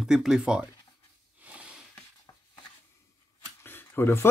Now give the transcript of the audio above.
Simplify. So the